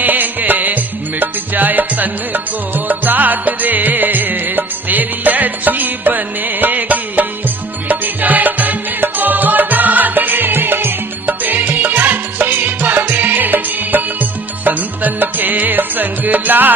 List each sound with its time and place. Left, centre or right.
0.0 s music: right
11.2 s music: right